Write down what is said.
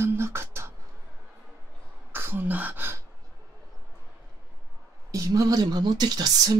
なかった。こんな、今まで守ってきた全